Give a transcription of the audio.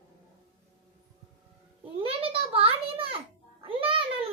ಇನ್ನೇನಿದ ಬಾ ನೀನ. ಅಣ್ಣ, ನನ್ನ.